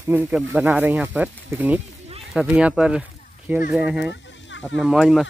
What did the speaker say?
मिलकर बना रहे हैं यहाँ पर पिकनिक। सभी यहाँ पर खेल रहे हैं, अपना मौज मस्ती।